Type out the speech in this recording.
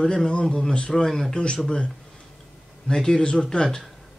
Время он был настроен на то, чтобы найти результат.